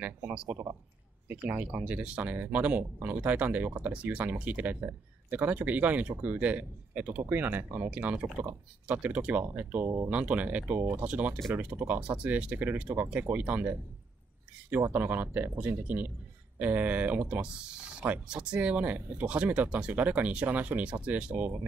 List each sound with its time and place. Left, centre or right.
0.0 s speech: centre
0.5 s speech: right
1.3 s speech: centre
14.8 s speech: right